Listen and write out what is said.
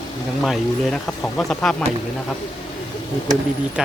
ยังใหม่อยู่เลยนะครับ ของก็สภาพใหม่อยู่เลยนะครับ มีปืนบีบีกัน